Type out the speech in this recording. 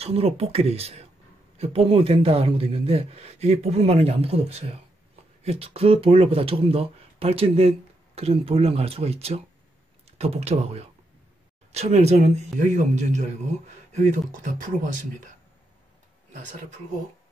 손으로 뽑게 돼 있어요. 뽑으면 된다 하는 것도 있는데 여기 뽑을 만한 게 아무것도 없어요. 그 보일러보다 조금 더 발전된 그런 보일러인 걸 알 수가 있죠. 더 복잡하고요. 처음에는 저는 여기가 문제인 줄 알고 여기도 다 풀어봤습니다. 나사를 풀고.